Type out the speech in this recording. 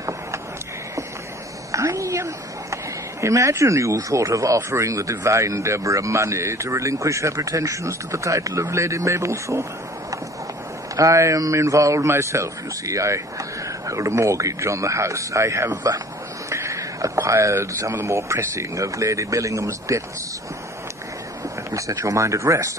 I imagine you thought of offering the divine Deborah money to relinquish her pretensions to the title of Lady Mablethorpe. I am involved myself, you see. I hold a mortgage on the house. I have acquired some of the more pressing of Lady Bellingham's debts. Let me set your mind at rest.